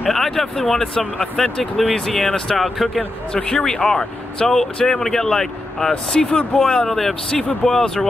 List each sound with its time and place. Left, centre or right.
0.0 s speech: centre
0.9 s speech: left
1.3 s speech: centre
2.5 s speech: centre
3.0 s speech: left
6.9 s speech: centre